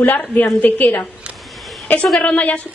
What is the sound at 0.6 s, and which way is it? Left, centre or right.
Speech, left.